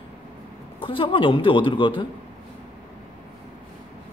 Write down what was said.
큰 상관이 없는데 어디를 가든?